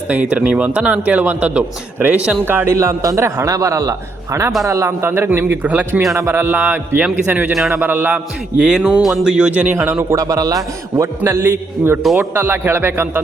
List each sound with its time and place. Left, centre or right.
0.1 s a man's voice: right
2.4 s speech: right
2.7 s a man's voice: right
4.9 s speech: right
5.6 s a man's voice: right
8.1 s a man's voice: centre; by 10.0 s right
10.0 s a man's voice: right
11.2 s speech: right
12.0 s speech: centre
12.3 s speech: right